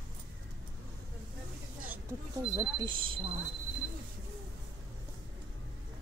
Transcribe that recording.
Что-то запищал.